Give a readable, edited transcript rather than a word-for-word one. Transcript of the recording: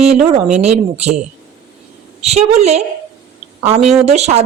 এলো রমেনের মুখে। সে বললে, আমি ওদের 7